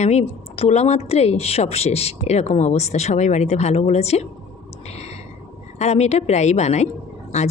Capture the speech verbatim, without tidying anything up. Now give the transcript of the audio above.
আমি তোলা মাত্রই সব শেষ, এরকম অবস্থা। সবাই বাড়িতে ভালো বলেছে। আর আমি এটা প্রায়ই বানাই। আজ।